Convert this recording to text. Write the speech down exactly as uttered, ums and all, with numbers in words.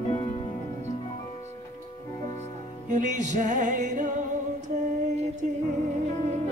Jullie zijn altijd.